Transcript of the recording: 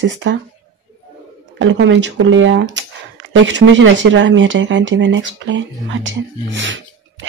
Sister alikuwa amenichukulia like tumeishi na Chira, mi hata I can't even explain, Martin.